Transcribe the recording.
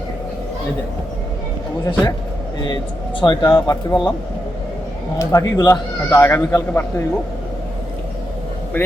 এই যে অবশেষে এই 6টা পারতে পারলাম, আর বাকিগুলা হয়তো আগামীকালকে পারতে হইব। মানে।